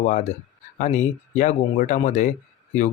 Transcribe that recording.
वाद आणि या गोंगटामध्ये.